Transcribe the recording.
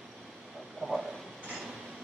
Oh, come on.